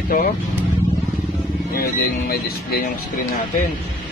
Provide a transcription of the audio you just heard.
Ito, pwedeng may display yung screen natin.